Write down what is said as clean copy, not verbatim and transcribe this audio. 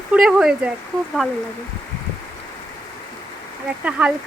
ফুরফুরে হয়ে যায়, খুব ভালো লাগে। আর একটা হালকা।